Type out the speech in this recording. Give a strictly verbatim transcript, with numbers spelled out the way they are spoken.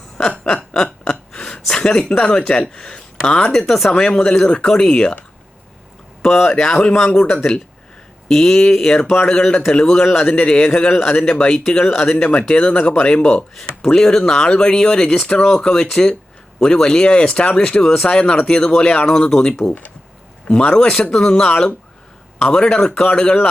സംഗതി എന്താണെന്ന് വെച്ചാൽ ആദ്യത്തെ സമയം മുതൽ ഇത് റെക്കോർഡ് ചെയ്യുക. ഇപ്പോൾ രാഹുൽ മാങ്കൂട്ടത്തിൽ ഈ ഏർപ്പാടുകളുടെ തെളിവുകൾ, അതിന്റെ രേഖകൾ, അതിന്റെ ബൈറ്റുകൾ, അതിന്റെ മറ്റേതെന്നൊക്കെ പറയുമ്പോൾ പുള്ളി ഒരു നാൾ വഴിയോ രജിസ്റ്ററോ ഒക്കെ വെച്ച് ഒരു വലിയ എസ്റ്റാബ്ലിഷ്ഡ് വ്യവസായം നടത്തിയതുപോലെയാണോ എന്ന് തോന്നിപ്പോവും. മറുവശത്ത് നിന്ന ആളും അവരുടെ റെക്കോർഡുകൾ.